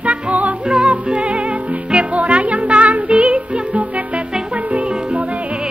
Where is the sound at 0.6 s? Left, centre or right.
Right.